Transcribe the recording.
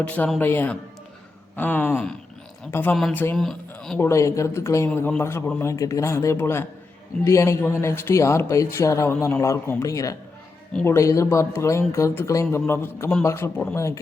சாருடைய பர்ஃபார்மன்ஸையும் உங்களுடைய கருத்துக்களையும் வந்து கமெண்ட் பாக்ஸில் போடுமாறு கேட்டுக்கிறேன். அதே போல் இந்திய அணிக்கு வந்து நெக்ஸ்ட்டு யார் பயிற்சியாளராக வந்தால் நல்லாயிருக்கும் அப்படிங்கிற உங்களுடைய எதிர்பார்ப்புகளையும் கருத்துக்களையும் கமெண்ட் பாக்ஸில் போடுமாறு.